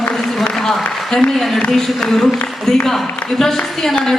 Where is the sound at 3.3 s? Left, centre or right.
Centre.